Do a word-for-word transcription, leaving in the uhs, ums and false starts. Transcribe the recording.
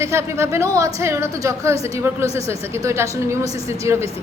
দেখে আপনি ভাববেন, ও আচ্ছা, এর তো যক্ষা হয়েছে, টিউবারকুলোসিস হয়েছে, কিন্তু এটা আসলে নিউমোসিস্টিস জিরোভেসি।